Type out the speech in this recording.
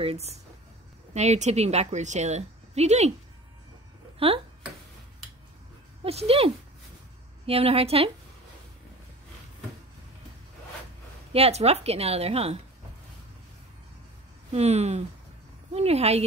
Now you're tipping backwards, Shayla. What are you doing? Huh? What you doing? You having a hard time? Yeah, it's rough getting out of there, huh? I wonder how you get.